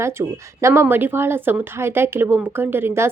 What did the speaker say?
ರಾಜು ನಮ್ಮ ಮಡಿವಾಳ ಸಮುದಾಯದ ಕೆಲವು ಮುಖಂಡರಿಂದ.